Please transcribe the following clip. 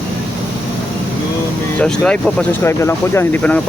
Subscribe po, pa-subscribe na lang po dyan. Hindi pa.